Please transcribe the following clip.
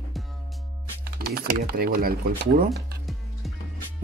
Listo, ya traigo el alcohol puro.